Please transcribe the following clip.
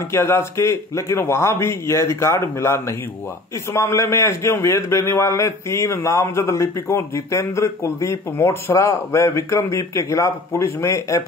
किया जा सके, लेकिन वहां भी यह रिकॉर्ड मिला नहीं हुआ। इस मामले में एसडीएम वेद बेनीवाल ने 3 नामजद लिपिकों जितेंद्र, कुलदीप मोटसरा व विक्रमदीप के खिलाफ पुलिस में